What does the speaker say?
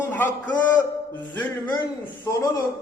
Hakkı zulmün sonudur.